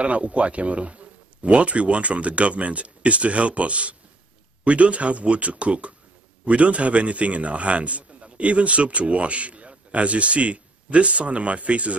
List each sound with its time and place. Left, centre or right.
0.0 s a man's voice: right